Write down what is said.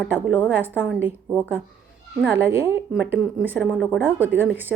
టబులో వేస్తామండి ఊక. అలాగే మట్టి మిశ్రమంలో కూడా కొద్దిగా మిక్స్.